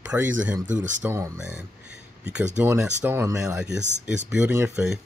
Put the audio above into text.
Praising him through the storm, man. Because during that storm, man, like it's building your faith.